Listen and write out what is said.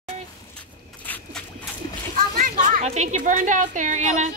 Oh my God. I think you burned out there, Anna.